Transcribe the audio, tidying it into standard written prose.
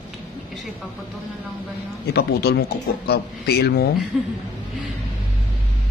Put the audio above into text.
Kasi paputol na lang ba, no? Ipaputol mo tiil mo.